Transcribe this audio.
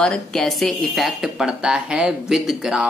कैसे इफेक्ट पड़ता है विद ग्राफ।